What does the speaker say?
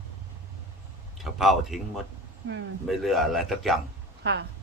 เขาเผาทิ้งหมด อืม ไม่เหลืออะไรสักอย่าง ค่ะ